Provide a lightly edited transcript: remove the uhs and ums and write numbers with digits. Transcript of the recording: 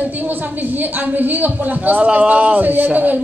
Sentimos afligidos por las cosas que están sucediendo en el